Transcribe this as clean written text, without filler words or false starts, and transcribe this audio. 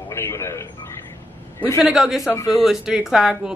We finna go get some food. It's 3 o'clock. We'll